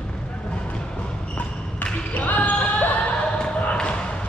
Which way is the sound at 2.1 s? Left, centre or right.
Left.